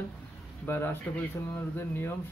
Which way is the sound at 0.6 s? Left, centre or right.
Left.